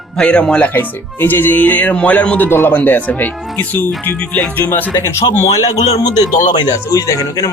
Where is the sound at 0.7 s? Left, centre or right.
Left.